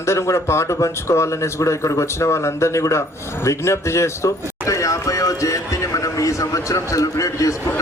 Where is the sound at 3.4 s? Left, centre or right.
Left.